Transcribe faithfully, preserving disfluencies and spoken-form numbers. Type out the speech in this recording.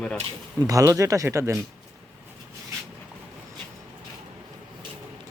আছে। ভালো যেটা সেটা দেন।